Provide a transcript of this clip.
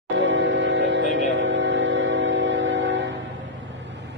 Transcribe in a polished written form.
Get that thing out of it.